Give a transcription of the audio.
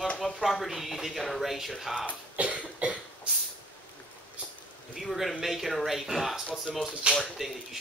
What property do you think an array should have? If you were going to make an array class, what's the most important thing that you should